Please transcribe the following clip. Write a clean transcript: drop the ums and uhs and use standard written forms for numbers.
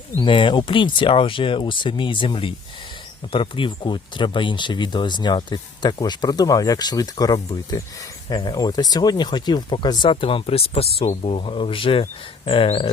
Не у плівці, а вже у самій землі. Про плівку треба інше відео зняти. Також продумав, як швидко робити. От, а сьогодні хотів показати вам приспособу. Вже.